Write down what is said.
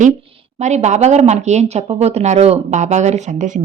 మరి బాబాగారు మనకి ఏం చెప్పబోతున్నారో, బాబాగారి సందేశం.